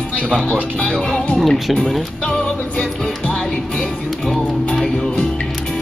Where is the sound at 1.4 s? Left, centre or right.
Centre.